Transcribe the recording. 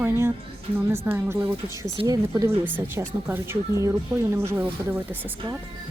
Ну, не знаю, можливо, тут щось є. Не подивлюся, чесно кажучи, однією рукою неможливо подивитися склад.